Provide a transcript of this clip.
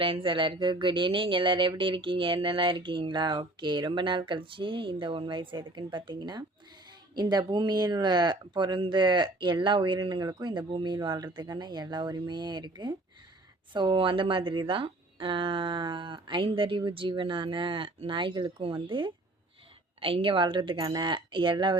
Friends எல்லாருக்கும் good evening. எல்லோரும் எப்படி இருக்கீங்க? நல்லா இருக்கீங்களா? ஓகே, ரொம்ப நாள் கழிச்சு இந்த ஒன் வாய்ஸ் எதுக்குன்னு பார்த்தீங்கன்னா, இந்த பூமியில் பிறந்த எல்லா உயிரினங்களுக்கும் இந்த பூமியில் வாழ்கிறதுக்கான எல்லா உரிமையும் இருக்குது. ஸோ அந்த மாதிரி தான் ஐந்தறிவு ஜீவனான நாய்களுக்கும் வந்து இங்கே வாழ்கிறதுக்கான எல்லா.